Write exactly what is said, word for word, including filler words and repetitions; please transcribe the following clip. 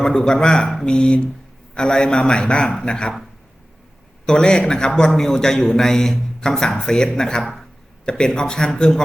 มาดูกันว่ามีอะไรมาใหม่บ้างนะครับ ตัวแรกนะครับ What New จะอยู่ในคำสั่ง face นะครับ จะเป็น option เพิ่มเข้า